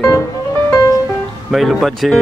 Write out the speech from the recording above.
May lupad si